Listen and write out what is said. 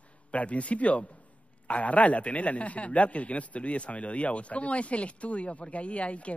Pero al principio, agarrala, tenela en el celular, que no se te olvide esa melodía o esa letra. ¿Cómo es el estudio? Porque ahí hay que